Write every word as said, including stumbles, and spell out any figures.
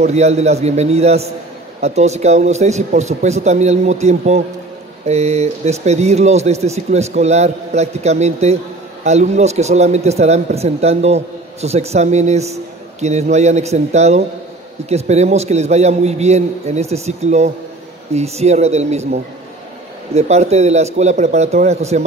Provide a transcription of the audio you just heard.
Cordial de las bienvenidas a todos y cada uno de ustedes y por supuesto también al mismo tiempo eh, despedirlos de este ciclo escolar prácticamente, alumnos que solamente estarán presentando sus exámenes, quienes no hayan exentado, y que esperemos que les vaya muy bien en este ciclo y cierre del mismo. De parte de la Escuela Preparatoria José